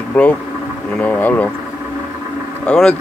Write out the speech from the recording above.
Broke, you know, I don't know. I'm gonna